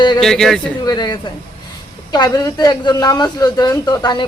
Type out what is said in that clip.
কে কে আইছে? চুরি করে গেছে। ক্লাবের ভিতরে একজন নাম আসলো জয়ন্ত, তানে।